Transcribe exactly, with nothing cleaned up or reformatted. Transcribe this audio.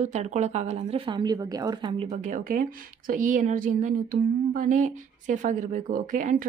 ತಡ್ಕೊಳಕ್ಕಾಗಲ್ಲ ಅಂದರೆ ಫ್ಯಾಮ್ಲಿ ಬಗ್ಗೆ, ಅವ್ರ ಫ್ಯಾಮ್ಲಿ ಬಗ್ಗೆ. ಓಕೆ, ಸೊ ಈ ಎನರ್ಜಿಯಿಂದ ನೀವು ತುಂಬಾ ಸೇಫಾಗಿರಬೇಕು. Okay, and.